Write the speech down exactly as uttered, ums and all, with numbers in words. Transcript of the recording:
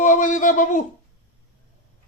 Bapu.